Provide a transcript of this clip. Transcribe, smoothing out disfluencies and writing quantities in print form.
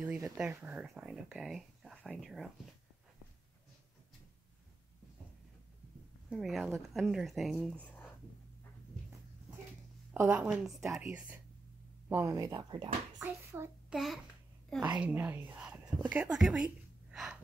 Leave it there for her to find, okay? You gotta find your own. Remember, you gotta look under things. Oh, that one's Daddy's. Mama made that for Daddy's. I thought that. I know you thought it was. Look at, wait.